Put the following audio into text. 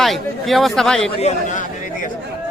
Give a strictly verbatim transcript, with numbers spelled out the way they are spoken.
ভাই, কি অবস্থা ভাই?